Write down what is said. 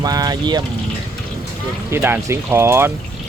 มาเยี่ยม ที่ด่านสิงขอน